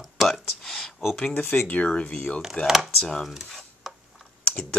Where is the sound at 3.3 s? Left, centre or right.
Centre.